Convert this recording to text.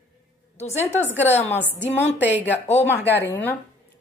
200 gramas de manteiga ou margarina,